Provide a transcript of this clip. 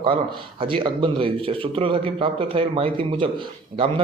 કારણ હજી અકબંધ રહ્યું છે. સૂત્રો થકી પ્રાપ્ત થયેલ માહિતી મુજબ ગામના